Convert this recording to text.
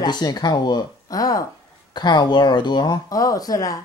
不信看我，哦，看我耳朵啊。哦，是了。